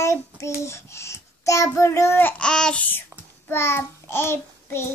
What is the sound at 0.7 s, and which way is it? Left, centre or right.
A child's voice, left.